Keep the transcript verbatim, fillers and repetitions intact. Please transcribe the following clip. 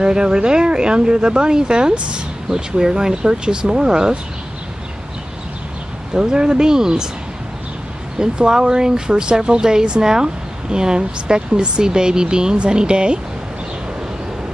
Right over there under the bunny fence, which we are going to purchase more of. Those are the beans. Been flowering for several days now, and I'm expecting to see baby beans any day.